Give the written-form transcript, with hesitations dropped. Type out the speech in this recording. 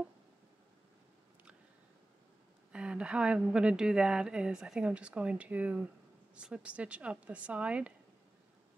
And how I'm going to do that is I think I'm just going to slip stitch up the side.